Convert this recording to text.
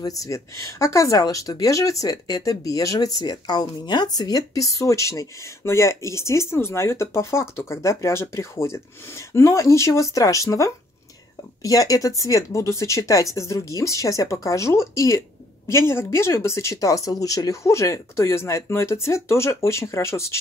Цвет. Оказалось, что бежевый цвет – это бежевый цвет, а у меня цвет песочный. Но я, естественно, узнаю это по факту, когда пряжа приходит. Но ничего страшного, я этот цвет буду сочетать с другим. Сейчас я покажу. И я не знаю, как бежевый бы сочетался, лучше или хуже, кто ее знает, но этот цвет тоже очень хорошо сочетается.